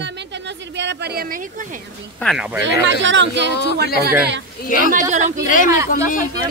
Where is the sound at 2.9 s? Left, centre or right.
Right.